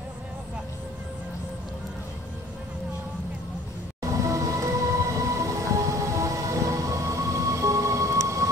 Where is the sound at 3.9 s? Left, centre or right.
Right.